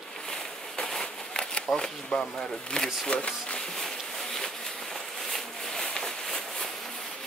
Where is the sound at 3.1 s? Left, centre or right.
Left.